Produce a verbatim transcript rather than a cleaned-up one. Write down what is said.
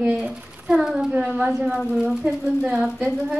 사랑 어필을 마지막으로 팬분들 앞에서 할.